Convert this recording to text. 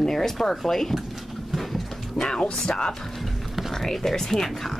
And there is Berkeley. Now, stop. All right, there's Hancock.